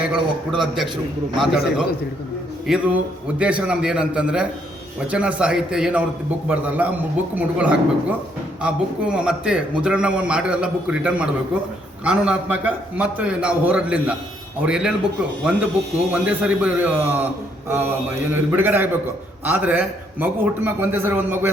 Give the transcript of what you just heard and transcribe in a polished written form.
ಒಕ್ಕೂಟದ ಅಧ್ಯಕ್ಷರು ಮಾತಾಡೋದು. ಇದು ಉದ್ದೇಶ ನಮ್ದು ಏನಂತಂದರೆ, ವಚನ ಸಾಹಿತ್ಯ ಏನು ಅವ್ರ ಬುಕ್ ಬರ್ದಲ್ಲ, ಬುಕ್ ಮುಡುಗಳು ಹಾಕಬೇಕು. ಆ ಬುಕ್ಕು ಮತ್ತೆ ಮುದ್ರಣವನ್ನು ಮಾಡಿರೆಲ್ಲ ಬುಕ್ ರಿಟರ್ನ್ ಮಾಡಬೇಕು. ಕಾನೂನಾತ್ಮಕ ಮತ್ತು ನಾವು ಹೋರಾಟದಿಂದ ಅವ್ರು ಎಲ್ಲೆಲ್ಲಿ ಬುಕ್ಕು, ಒಂದು ಬುಕ್ಕು ಒಂದೇ ಸರಿ ಏನು ಬಿಡುಗಡೆ ಆಗಬೇಕು. ಆದರೆ ಮಗು ಹುಟ್ಟ ಮ್ಯಾಗ ಒಂದೇ ಸರಿ ಒಂದು ಮಗು.